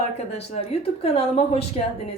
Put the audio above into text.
Arkadaşlar, YouTube kanalıma hoş geldiniz.